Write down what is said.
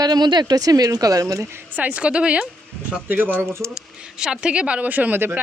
কালারের মধ্যে, একটা হচ্ছে মেরুন কালারের মধ্যে। সাইজ কত ভাইয়া? 7 থেকে 12 বছর। 7 থেকে 12 বছরের মধ্যে।